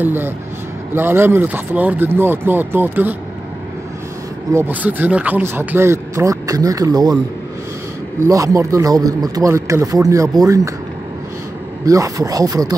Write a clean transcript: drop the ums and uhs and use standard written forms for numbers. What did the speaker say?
العلامة اللي تحت الأرض دي نقط نقط نقط كده. ولو بصيت هناك خالص هتلاقي ال truck هناك اللي هو الأحمر ده اللي هو مكتوب عليه California Boring، بيحفر حفرة تحت.